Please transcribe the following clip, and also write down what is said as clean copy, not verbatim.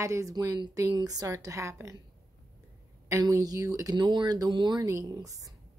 That is when things start to happen. And when you ignore the warnings.